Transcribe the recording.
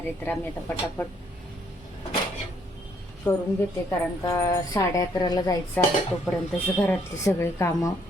तर आम्ही आता पटापट करून घेते, कारण का 11:30ला जायचं आहे, तोपर्यंतच घरातली सगळी कामं.